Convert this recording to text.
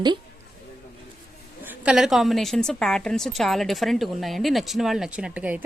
Colour combinations, patterns చాలా డిఫరెంట్గా ఉన్నాయండి. నచ్చిన వాళ్ళు నచ్చినట్టుగా అయితే.